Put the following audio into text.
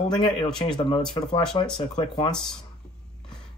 Holding it, it'll change the modes for the flashlight. So click once.